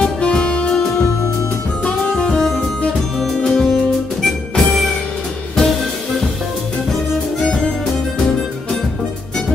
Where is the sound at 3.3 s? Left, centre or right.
Centre.